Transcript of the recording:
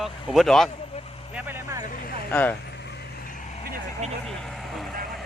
บ่เบิดดอก แล้วไปแล้วมาก็ไม่ได้ เออ พี่ยังสี่